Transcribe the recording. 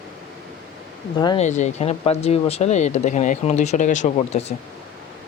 ধরেন এই যে এখানে 5 জিবি বসালে এটা দেখেন এখনও 200 টাকা শো করতেছে।